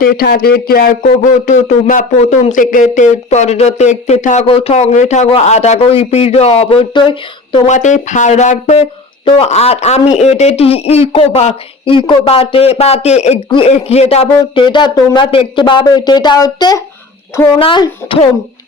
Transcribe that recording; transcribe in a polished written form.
সাথে শেয়ার করবো। তো তোমরা প্রথম থেকে শেষ পর্যন্ত দেখতে থাকো, সঙ্গে থাকো। আশা করি ভিডিও অবশ্যই তোমাদের ভালো লাগবে। তো আর আমি এসেছি ইকো পার্ক। ইকো পার্কে একটু এগিয়ে যাবো, সেটা তোমরা দেখতে পাবে, সেটা হচ্ছে সোনার থোম।